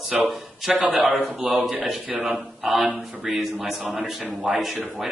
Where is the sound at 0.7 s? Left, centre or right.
Right.